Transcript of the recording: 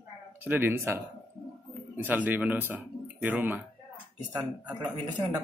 Sudah diinstal. Install di Windows di rumah. Install kalau Windows kan.